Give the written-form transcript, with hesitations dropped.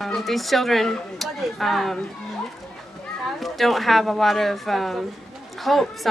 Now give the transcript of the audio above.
These children don't have a lot of hope.